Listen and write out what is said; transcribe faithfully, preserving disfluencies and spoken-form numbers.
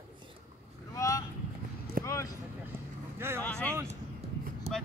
Droit, gauche. Ok, on change.